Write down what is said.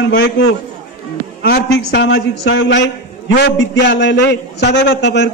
भएको आर्थिक सामाजिक सहयोगलाई यो विद्यालयले सदैव तपाईहरुको।